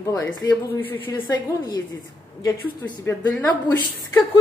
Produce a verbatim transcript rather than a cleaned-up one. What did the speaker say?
Была. Если я буду еще через Сайгон ездить, я чувствую себя дальнобойщицей какой.